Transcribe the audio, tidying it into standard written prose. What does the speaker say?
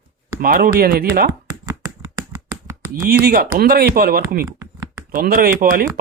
మారూడి అనేది ఇలా ఈజీగా తొందరగా అయిపోవాలి వర్క్, మీకు తొందరగా అయిపోవాలి.